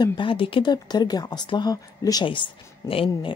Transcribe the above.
بعد كده بترجع أصلها لشيث، لأن.